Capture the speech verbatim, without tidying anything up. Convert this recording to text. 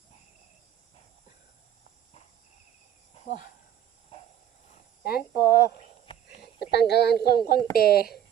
Wah. Yan po. Natanggalan ko ng konti.